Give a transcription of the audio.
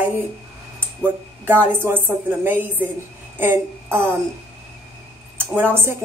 What God is doing something amazing. And when I was taking